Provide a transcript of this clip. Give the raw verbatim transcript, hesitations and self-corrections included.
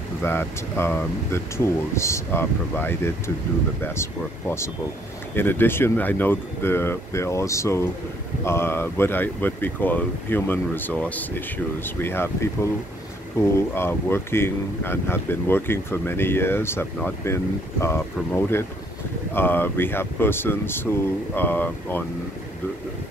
That um, the tools are provided to do the best work possible. In addition, I know the, there are also uh, what I what we call human resource issues. We have people who are working and have been working for many years, have not been uh, promoted. Uh, we have persons who are on the,